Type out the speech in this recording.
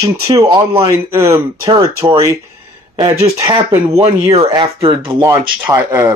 2 online territory just happened 1 year after the launch.